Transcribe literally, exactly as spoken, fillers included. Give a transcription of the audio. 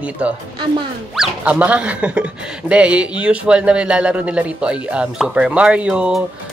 Dito? Amang. Amang? Hindi, usual na nilalaro nila rito ay um, Super Mario,